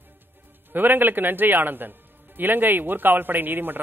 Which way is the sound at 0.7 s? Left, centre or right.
Right.